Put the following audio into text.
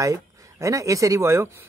5 हैन, यसरी भयो।